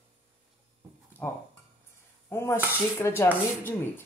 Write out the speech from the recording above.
Ó, uma xícara de amido de milho.